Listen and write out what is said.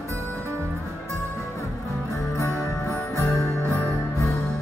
(no speech)